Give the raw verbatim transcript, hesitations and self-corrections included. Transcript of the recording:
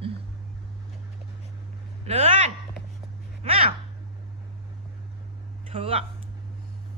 លឿនមកធ្វើ។